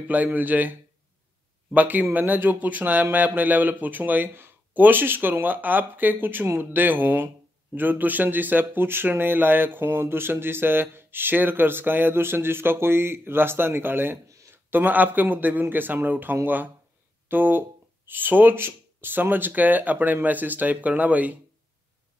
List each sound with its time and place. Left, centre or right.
0.1 s speech: right